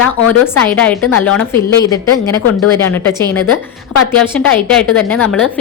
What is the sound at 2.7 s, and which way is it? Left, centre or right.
Speech, centre.